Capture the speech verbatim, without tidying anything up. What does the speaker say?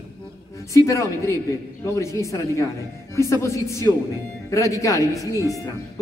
Sì, però, mi direbbe l'uomo di sinistra radicale, questa posizione radicale di sinistra